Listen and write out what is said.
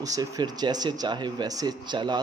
उसे फिर जैसे चाहे वैसे चला।